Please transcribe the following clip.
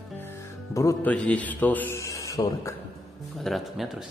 Брутто здесь 140 квадратных метров.